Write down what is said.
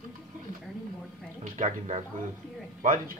I was gagging then. Why did you